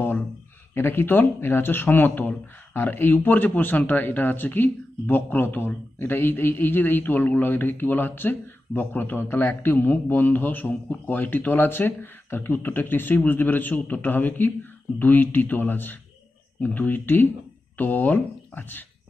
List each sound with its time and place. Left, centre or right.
0.7 s speech: left